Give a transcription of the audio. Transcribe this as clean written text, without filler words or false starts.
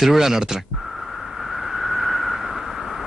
திருவிழா நடத்துறேன்.